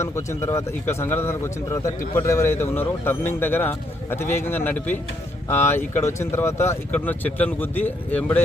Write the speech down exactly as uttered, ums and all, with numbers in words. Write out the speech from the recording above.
వచ్చిన తర్వాత ఇక్కడ సంఘటనకు వచ్చిన తర్వాత టిప్పర్ డ్రైవర్ అయితే ఉన్నారో టర్నింగ్ దగ్గర అతివేగంగా నడిపి ఆ, ఇక్కడ వచ్చిన తర్వాత ఇక్కడ ఉన్న చెట్లను గుద్ది ఎంబడే.